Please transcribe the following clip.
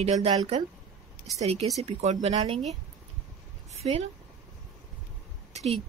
Needle डालकर इस तरीके से पिकॉट बना लेंगे। फिर 3